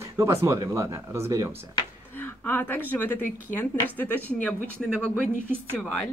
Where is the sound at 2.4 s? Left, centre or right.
Left.